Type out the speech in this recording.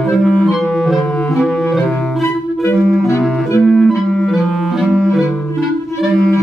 (no speech)